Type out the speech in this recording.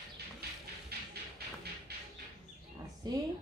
Así.